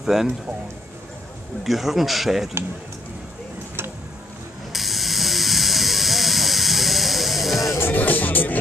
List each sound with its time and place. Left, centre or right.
0.0 s speech: centre
1.6 s speech: centre
4.7 s steam: centre
7.8 s music: left